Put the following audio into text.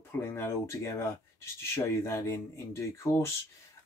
Pulling that all together just to show you that in due course.